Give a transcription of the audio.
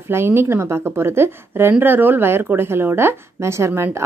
இன்றைக்கி நம்ம பார்க்க போகிறது 2.5 ரோல் வயர் கூடைகளோட மெஷர்மெண்ட்.